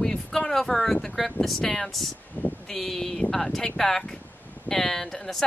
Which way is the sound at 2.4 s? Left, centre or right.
Left.